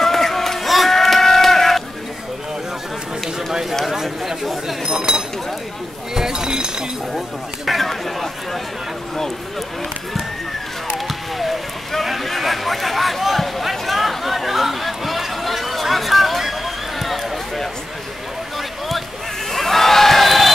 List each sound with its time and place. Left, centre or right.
0.0 s a sound: centre
0.7 s sheep: centre
3.9 s chatter: centre
4.8 s clink: right
7.6 s chatter: centre
11.1 s a sound: centre
19.5 s crowd: centre